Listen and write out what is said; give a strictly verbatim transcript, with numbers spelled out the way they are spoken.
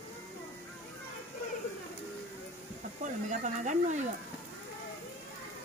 Apolo, may kapangagan mo ayo.